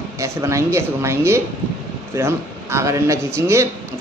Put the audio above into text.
ऐसे बनाएंगे, ऐसे घुमाएंगे, फिर हम आगा डंडा खींचेंगे।